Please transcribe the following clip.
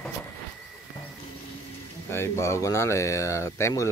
Đây, bờ của nó là 85.